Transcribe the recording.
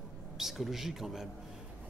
Psychologie quand même.